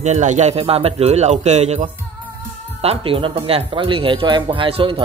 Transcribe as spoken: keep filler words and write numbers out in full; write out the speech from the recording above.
Nên là dây phải ba mét rưỡi là ok nha các bác. tám triệu năm trăm ngàn, các bác liên hệ cho em qua hai số điện thoại.